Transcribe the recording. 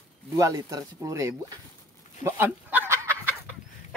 2 liter 10.000. Boon.